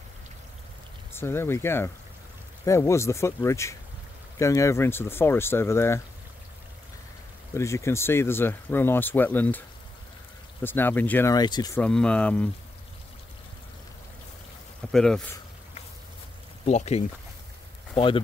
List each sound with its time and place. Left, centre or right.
1.1 s speech: centre
7.5 s speech: centre
11.8 s speech: centre
14.9 s speech: centre
16.6 s speech: left